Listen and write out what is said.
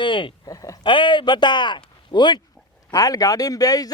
એ બટા, ઉઠ, હાલ ગાડીમાં બેસી.